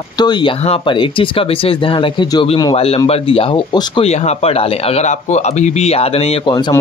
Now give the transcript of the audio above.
तो यहाँ पर एक चीज़ का विशेष ध्यान रखें, जो भी मोबाइल नंबर दिया हो उसको यहाँ पर डालें। अगर आपको अभी भी याद नहीं है कौन सा।